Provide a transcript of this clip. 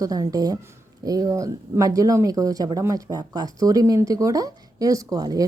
అంటే మధ్యలో మీకు చెప్పడం మర్చిపోయా, కస్తూరి మెంతి కూడా వేసుకోవాలి.